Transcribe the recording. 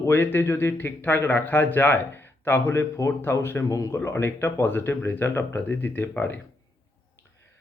ওয়েতে যদি ঠিকঠাক রাখা যায়, তাহলে ফোর্থ হাউসে মঙ্গল অনেকটা পজিটিভ রেজাল্ট আপনাদের দিতে পারে।